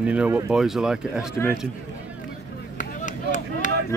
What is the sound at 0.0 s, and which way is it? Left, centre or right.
Speech, centre.